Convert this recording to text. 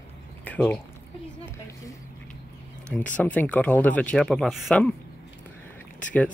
Cool. But he's not biting. And something got hold of it here by my thumb. Let's get.